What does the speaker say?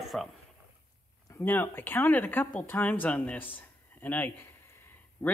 From. Now, I counted a couple times on this, and I